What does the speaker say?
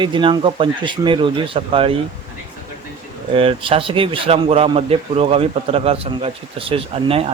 दिनांक 25 मे रोजी सकाळी शासकीय विश्रामगृहामध्ये पुरोगामी पत्रकार संघाची तसेच अन्याय.